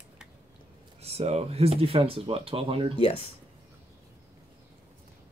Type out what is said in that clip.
So his defense is what, 1200? Yes.